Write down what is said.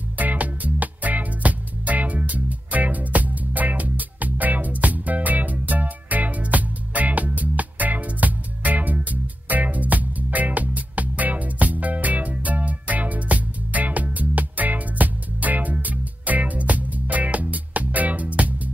(no speech)